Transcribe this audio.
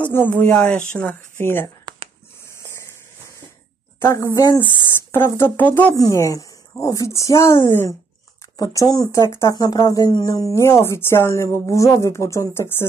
Znowu ja jeszcze na chwilę. Tak więc prawdopodobnie oficjalny początek, tak naprawdę no nieoficjalny, bo burzowy początek.